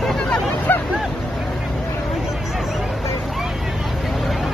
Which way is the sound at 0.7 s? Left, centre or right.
Left.